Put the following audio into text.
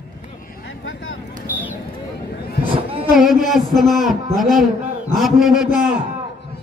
हो गया समाप्त। अगर आप लोगों का।